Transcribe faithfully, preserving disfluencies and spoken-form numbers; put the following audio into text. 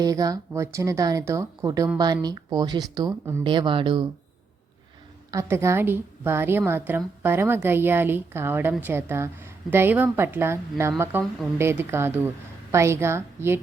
పైగా వచ్చిన దానితో కుటుంబాన్ని పోషిస్తూ ఉండేవాడు. అతగాడి భార్య మాత్రం పరమ గయ్యాళి కావడం చేత దైవం పట్ల నమ్మకం ఉండేది కాదు. పైగా.